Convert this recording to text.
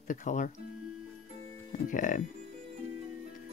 The color. Okay.